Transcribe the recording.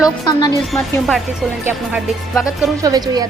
લોક સામના ન્યૂઝમાંથી હું ભારતી સોલંકી આપનું હાર્દિક સ્વાગત કરું છું. હવે જોઈએ.